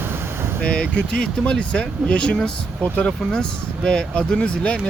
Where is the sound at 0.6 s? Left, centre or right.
Centre.